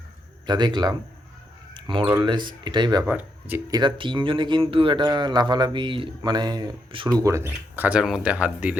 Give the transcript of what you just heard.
যা দেখলাম মোরললেস এটাই ব্যাপার যে এরা তিনজনে কিন্তু একটা লাফালাফি মানে শুরু করে দেয় খাঁচার মধ্যে হাত দিলে।